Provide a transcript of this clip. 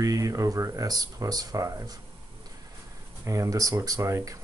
3 over s plus 5. And this looks like